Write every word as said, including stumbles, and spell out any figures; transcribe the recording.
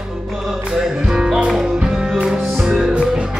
Above and on the windowsill.